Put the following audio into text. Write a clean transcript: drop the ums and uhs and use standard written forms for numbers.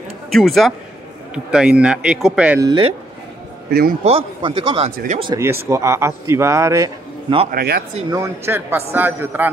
Chiusa, tutta in ecopelle. Vediamo un po' quante cose, anzi vediamo se riesco a attivare. No ragazzi, non c'è il passaggio tra